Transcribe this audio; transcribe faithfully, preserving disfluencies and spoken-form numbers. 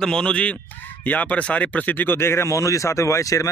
मोनू जी यहाँ पर सारी परिस्थिति को देख रहे हैं। मोनू जी साथ में वाइस चेयरमैन।